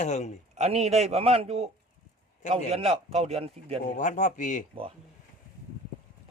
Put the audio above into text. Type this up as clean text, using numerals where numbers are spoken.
เฮิงนี่ อันนี้ได้ประมาณอยู่ 9 เดือนแล้ว 9 เดือน 10 เดือน โอ้ บ่ทันพอปี บ่